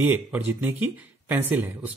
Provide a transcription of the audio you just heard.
और जितने की पेंसिल है।